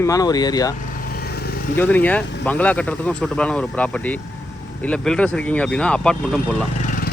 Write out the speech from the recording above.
ஒரு ஏரியா. இங்கே வந்து நீங்கள் பங்களா கட்டுறதுக்கும் சூட்டபிளான ஒரு ப்ராப்பர்ட்டி. இல்லை பில்டர்ஸ் இருக்கீங்க அப்படின்னா அப்பார்ட்மெண்ட்டும் போடலாம்.